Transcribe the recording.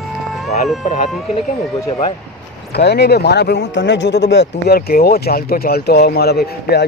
વાલ ઉપર હાથ મૂકીને કેમ ઊભો છે ભાઈ? કઈ નહીં બે મારા ભાઈ, હું તને જોતો તો બે, તું યાર કેવો ચાલતો ચાલતો આવે મારા ભાઈ બે.